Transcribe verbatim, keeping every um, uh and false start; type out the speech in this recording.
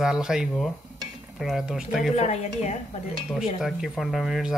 জাল খাইব প্রায় দশ থেকে দশ থেকে পনেরো মিনিট।